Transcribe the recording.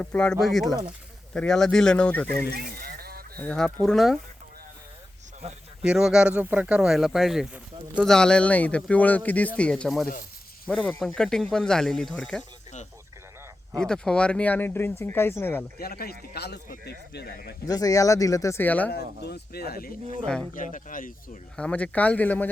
Plot बघितला तर याला दिलं नव्हतं त्यांनी. म्हणजे हा पूर्ण हिरवगार जो प्रकार व्हायला पाहिजे तो झालेला नाही. इथं पिवळं की दिसते याच्यामध्ये, बरोबर. पण कटिंग पण झालेली थोडक्यात. इथं फवारणी आणि ड्रिंचिंग काहीच नाही झालं. त्याला काहीच नाही, कालच फक्त एक स्प्रे झाला बाकी. जसं याला दिलं तसं याला. दोन स्प्रे झाले, एकदा खाली सोडलं. हा, म्हणजे काल दिलं म्हणजे.